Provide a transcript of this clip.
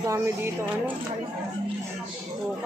Dami dito, ano?